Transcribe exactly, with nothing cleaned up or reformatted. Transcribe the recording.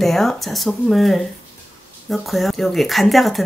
자, 소금을 넣고요. 여기 간자 같은.